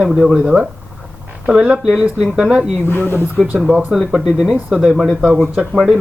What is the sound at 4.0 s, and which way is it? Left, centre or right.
Speech, centre.